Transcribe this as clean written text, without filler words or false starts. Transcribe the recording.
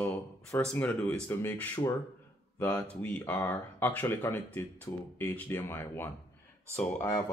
So first thing I'm going to do is to make sure that we are actually connected to HDMI 1. So I have